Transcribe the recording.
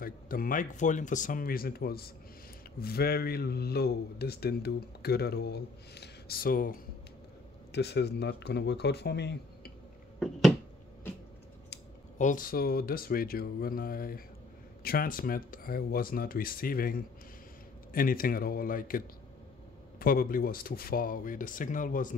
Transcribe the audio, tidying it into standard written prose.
Like the mic volume, for some reason, it was very low. This didn't do good at all. So this is not gonna work out for me. Also, this radio, when I transmit, I was not receiving anything at all. Like it probably was too far away. The signal was